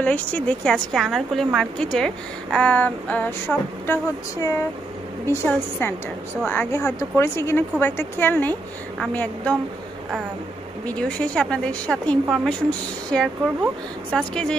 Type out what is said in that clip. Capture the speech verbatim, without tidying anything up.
চলে এসেছি দেখি আজকে আনারকলি মার্কেটের শপটা হচ্ছে বিশাল সেন্টার। সো আগে হয়তো করেছি কিনা খুব একটা খেয়াল নেই, আমি একদম ভিডিও শেষে আপনাদের সাথে ইনফরমেশন শেয়ার করব। সো আজকে যে